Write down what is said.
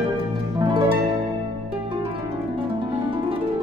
(no speech)